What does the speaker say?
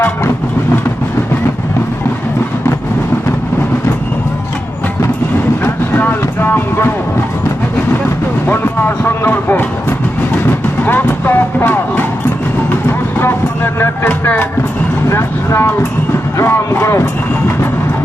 National drum group, Bongaon Sundarpur, Kaustav Pal, Kaustav পালের নেতৃত্বে national drum group.